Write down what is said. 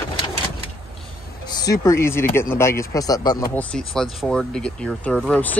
Super easy to get in the bag. You just press that button, the whole seat slides forward to get to your third row seat.